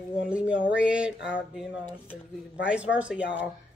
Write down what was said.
You want to leave me on read? You know, vice versa, y'all.